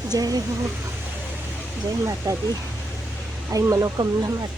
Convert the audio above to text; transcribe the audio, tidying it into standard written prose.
जय हो, जय माता दी, आई मनोकामना माता.